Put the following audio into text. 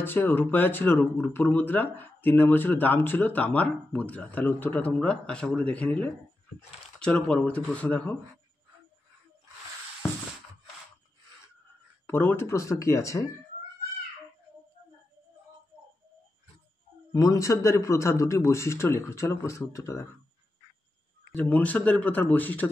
হচ্ছে রূপায়া ছিল রূপোর মুদ্রা, 3 নম্বর ছিল দাম ছিল তামার মুদ্রা। তাহলে উত্তরটা তোমরা আশা করি দেখে নিলে। চলো পরবর্তী প্রশ্ন দেখো। পরবর্তী প্রশ্ন কি আছে? মনসবদারি প্রথা দুটি বৈশিষ্ট্য লেখো। চলো প্রশ্ন উত্তরটা দেখো। যে মনসবদারি প্রথার বৈশিষ্ট্য।